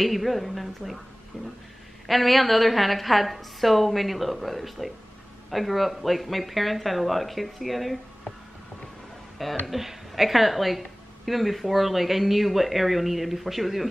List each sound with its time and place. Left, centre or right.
0.0 s a woman's voice: centre
1.3 s speech: left
2.0 s a woman's voice: centre
9.7 s a woman's voice: centre